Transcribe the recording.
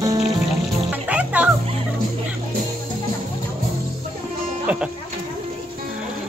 Tết đâu.